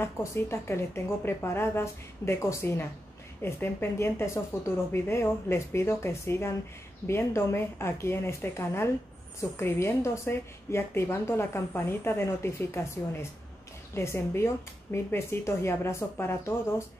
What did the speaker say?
Cositas que les tengo preparadas de cocina. Estén pendientes de esos futuros videos. Les pido que sigan viéndome aquí en este canal, suscribiéndose y activando la campanita de notificaciones. Les envío mil besitos y abrazos para todos.